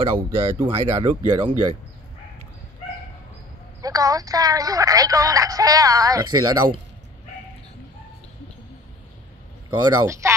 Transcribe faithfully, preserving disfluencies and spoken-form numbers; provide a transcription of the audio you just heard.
Ở đâu chú Hải ra rước về đón về? Con sao chú Hải, con đặt xe rồi. Đặt xe là ở đâu? Con ở đâu? Xa.